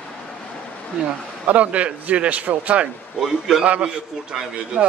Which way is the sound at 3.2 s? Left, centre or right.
Centre.